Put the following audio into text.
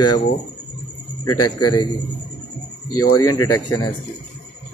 जो है वो डिटेक्ट करेगी। ये ओरिएंट डिटेक्शन है इसकी।